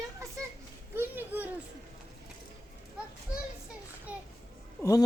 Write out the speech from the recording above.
Yapmasın gününü görürsün. Bak böyle sen işte.